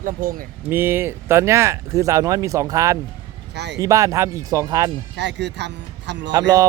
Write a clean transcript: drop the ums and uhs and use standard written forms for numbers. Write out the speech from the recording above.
ลำโพงเนี่ย มีตอนเนี้ยคือสาวน้อยมีสองคัน ใช่ ที่บ้านทำอีกสองคัน ใช่คือทำรอ ทำรอ